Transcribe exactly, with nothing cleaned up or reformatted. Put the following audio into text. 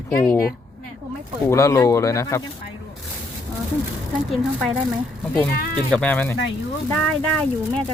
ภู ครูไม่เปิด ภูละโลเลยนะครับ อ๋อทั้งทั้งกินทั้งไปได้ไหม น้องภูมิกินกับแม่ไหมเนี่ย ได้อยู่ ได้ได้อยู่แม่จะ